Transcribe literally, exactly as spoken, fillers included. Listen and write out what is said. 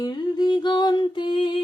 দিগন্তে।